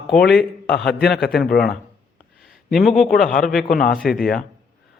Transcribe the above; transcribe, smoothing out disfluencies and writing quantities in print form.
ಕೋಳಿ, ಆ ಹದ್ದಿನ ಕಥೆನ ಬಿಡೋಣ. ನಿಮಗೂ ಕೂಡ ಹಾರಬೇಕು ಅನ್ನೋ ಆಸೆ ಇದೆಯಾ?